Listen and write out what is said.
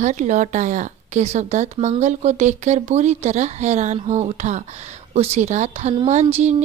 घर लौट आया। केशवदत्त मंगल को देखकर बुरी तरह हैरान हो उठा। उसी रात हनुमान जी ने।